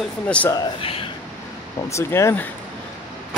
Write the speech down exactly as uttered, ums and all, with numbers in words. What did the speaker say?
From this side. Once again,